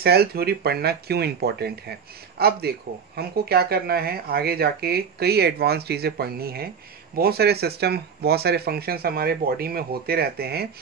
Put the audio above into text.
Cell theory पढ़ना क्यों important है। अब देखो हमको क्या करना है, आगे जाके कई एडवांस चीज़ें पढ़नी है। बहुत सारे सिस्टम, बहुत सारे फंक्शंस हमारे बॉडी में होते रहते हैं।